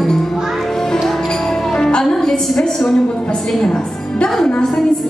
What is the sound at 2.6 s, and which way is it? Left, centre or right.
A woman's voice, centre.